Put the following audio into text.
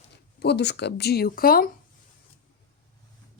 Подушка бджілка.